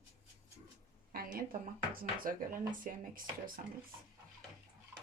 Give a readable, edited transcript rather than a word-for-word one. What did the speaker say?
Yani damak tadınıza göre nasıl yemek istiyorsanız.